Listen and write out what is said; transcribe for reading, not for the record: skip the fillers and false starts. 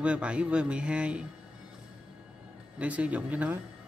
V7, V12 để sử dụng cho nó.